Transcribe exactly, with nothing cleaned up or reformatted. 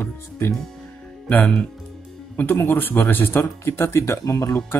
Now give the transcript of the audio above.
Seperti ini. Dan untuk mengukur sebuah resistor, kita tidak memerlukan